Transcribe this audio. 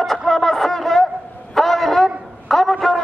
Açıklaması ile failin kamu